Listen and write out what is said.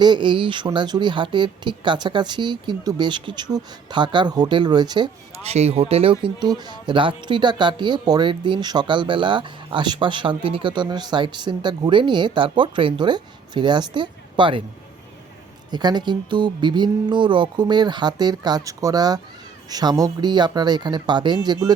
এই সোনাঝুরি হাটের ঠিক কাছাকাছি কিন্তু বেশ কিছু থাকার হোটেল রয়েছে। সেই হোটেলেও কিন্তু রাত্রিটা কাটিয়ে পরের দিন সকালবেলা আশপাশ শান্তিনিকেতনের সাইট সিনটা ঘুরে নিয়ে তারপর ট্রেন ধরে ফিরে আসতে পারেন। এখানে কিন্তু বিভিন্ন রকমের হাতের কাজ করা সামগ্রী আপনারা এখানে পাবেন, যেগুলো।